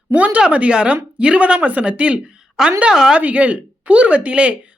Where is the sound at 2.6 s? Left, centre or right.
Centre.